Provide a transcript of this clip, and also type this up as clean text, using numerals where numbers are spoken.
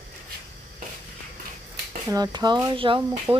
Los rhaub zaub muaj qub.